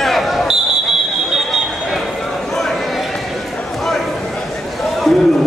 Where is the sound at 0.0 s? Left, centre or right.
Centre.